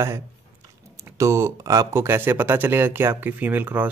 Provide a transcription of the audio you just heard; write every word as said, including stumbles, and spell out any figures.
है। तो आपको कैसे पता चलेगा कि आपकी फीमेल क्रॉस।